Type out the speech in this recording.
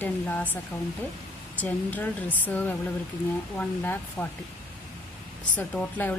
And loss account, general reserve எவ்வளோ இருக்குங்க? 1,40,000. So டோட்டலாக எவ்வளோ?